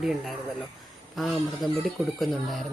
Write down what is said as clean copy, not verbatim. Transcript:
ഉണ്ടായിരുന്നല്ലോ, ആ അമൃതം പൊടി കൊടുക്കുന്നുണ്ടായിരുന്നു.